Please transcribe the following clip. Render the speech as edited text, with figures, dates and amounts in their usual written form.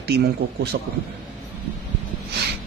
Timong kuko sa ko.